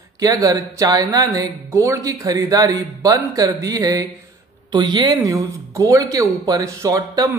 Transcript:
कि अगर चाइना ने गोल्ड की खरीदारी बंद कर दी है तो ये न्यूज गोल्ड के ऊपर शॉर्ट टर्म।